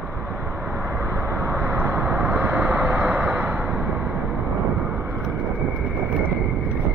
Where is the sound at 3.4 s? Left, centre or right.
Centre.